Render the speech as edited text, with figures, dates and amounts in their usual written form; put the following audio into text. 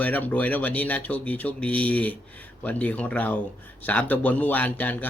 ร่ำรวยแล้ววันนี้นะโชคดีโชคดี วันดีของเราสามตัวบนเมื่อวานอาจารย์ก็